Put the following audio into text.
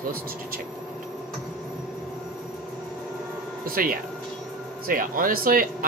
Close to the checkpoint. So yeah, honestly,